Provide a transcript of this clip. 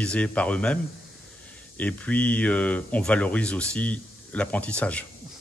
Par eux-mêmes. Et puis, on valorise aussi l'apprentissage.